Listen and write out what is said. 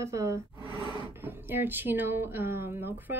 I have a Aeroccino milk froth.